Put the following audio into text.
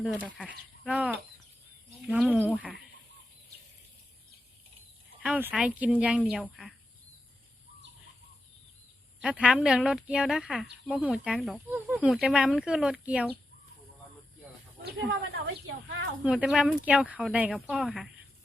เลือดหรอกค่ะล่อ หัวหมูค่ะ เฮาสายกินอย่างเดียวค่ะ ถ้าถามเรื่องรถเกียวนะค่ะบ่หูจักดอกหูแต่ว่ามันคือรถเกียว ไม่ใช่ว่ามันเอาไว้เกี่ยวข้าว หูแต่ว่ามันเกี่ยวเขาได้กับพ่อค่ะ